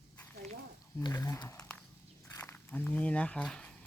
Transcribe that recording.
นี่นะคะ อันนี้นะคะ